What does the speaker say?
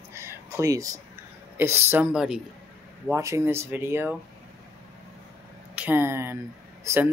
Please, if somebody watching this video can send